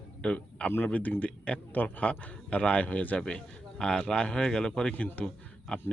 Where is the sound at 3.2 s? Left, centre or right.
Centre.